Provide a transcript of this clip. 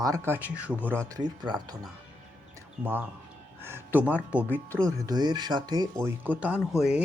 মার কাছে শুভরাত্রির প্রার্থনা। মা, তোমার পবিত্র হৃদয়ের সাথে ঐকতান হয়ে।